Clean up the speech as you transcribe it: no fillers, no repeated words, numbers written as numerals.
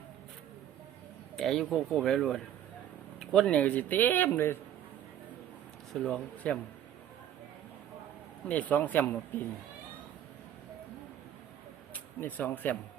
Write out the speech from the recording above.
แต่อยู่โคบๆ เลยโลด คนนี่ก็สิเต็มเลย ฉลองแชมป์ ได้สองแชมป์บ่ปีนี้ ได้สองแชมป์